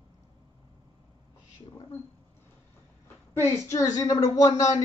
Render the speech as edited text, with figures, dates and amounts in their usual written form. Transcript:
Shea Weber. Base jersey number to 199.